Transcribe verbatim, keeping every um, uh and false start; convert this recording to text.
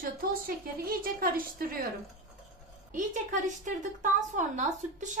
Toz şekeri iyice karıştırıyorum. İyice karıştırdıktan sonra sütlü